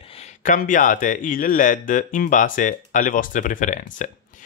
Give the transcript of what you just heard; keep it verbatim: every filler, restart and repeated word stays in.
Cambiate il L E D in base alle vostre preferenze.